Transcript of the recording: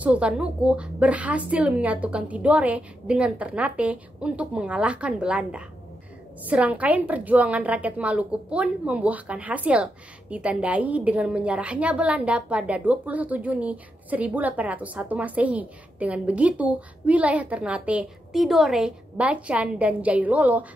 Sultan Nuku berhasil menyatukan Tidore dengan Ternate untuk mengalahkan Belanda. Serangkaian perjuangan rakyat Maluku pun membuahkan hasil, ditandai dengan menyerahnya Belanda pada 21 Juni 1801 Masehi. Dengan begitu, wilayah Ternate, Tidore, Bacan, dan Jailolo